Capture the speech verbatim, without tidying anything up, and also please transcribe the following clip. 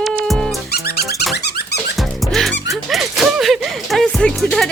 선물 알았어, 기다려.